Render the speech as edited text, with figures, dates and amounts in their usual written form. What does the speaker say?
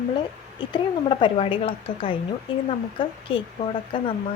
നമ്മൾ ഇത്രയും നമ്മുടെ പരിപാടികളൊക്കെ കഴിഞ്ഞു. ഇനി നമുക്ക് കേക്ക് ബോർഡൊക്കെ നന്നായി.